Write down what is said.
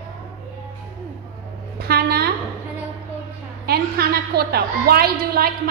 Panna Panna cotta. And panna cotta. Why do you like